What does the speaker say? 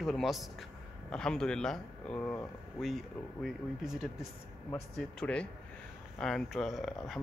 Mosque. Alhamdulillah, we visited this masjid today, and.